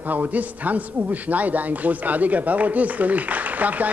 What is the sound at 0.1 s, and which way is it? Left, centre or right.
Speech, right.